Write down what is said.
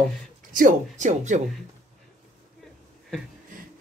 เชื่อผมเชื่อผมเชื่อผม